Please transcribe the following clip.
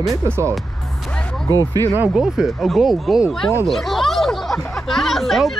Também, pessoal? Golfinho, não é o golfe? É o gol, polo. É o